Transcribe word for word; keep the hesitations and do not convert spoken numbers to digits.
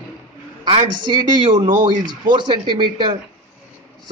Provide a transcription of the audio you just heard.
And C D you know is four centimeter.